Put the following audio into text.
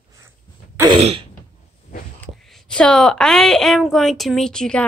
So I am going to meet you guys.